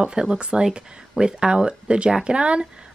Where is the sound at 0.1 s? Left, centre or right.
Right.